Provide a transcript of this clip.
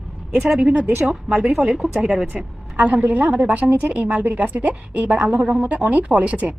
এছাড়া বিভিন্ন দেশেও মালবেরি ফলের খুব চাহিদা রয়েছে। আলহামদুলিল্লাহ, আমাদের বাসার নিচের এই মালবেরি গাছটিতে এইবার আল্লাহর রহমতে অনেক ফল এসেছে।